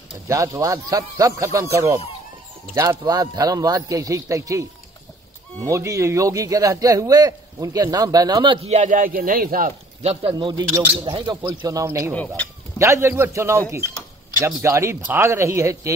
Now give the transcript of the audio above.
जातवाद सब खत्म करो अब, जातवाद धर्मवाद कैसी तैसी। मोदी योगी के रहते हुए उनके नाम बैनामा किया जाए कि नहीं साहब, जब तक मोदी योगी रहेंगे कोई चुनाव नहीं होगा। क्या जरूरत चुनाव की, जब गाड़ी भाग रही है।